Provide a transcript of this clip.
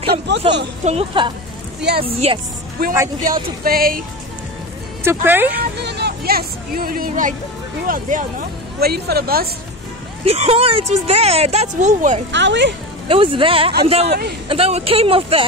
Tampoco. Toluca. Yes. Yes. We went there to pay. To pay? Ah, no. Yes, you're right. We were there, no? Waiting for the bus. No, it was there. That's Woolworth. Are we? It was there, and then we came off there.